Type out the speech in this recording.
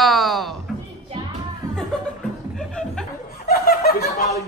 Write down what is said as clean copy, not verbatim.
Oh.